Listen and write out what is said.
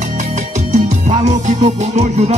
Falou que tô com nojo da